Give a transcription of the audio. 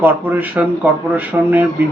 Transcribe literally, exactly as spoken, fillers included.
Corporation কর্পোরেশনের।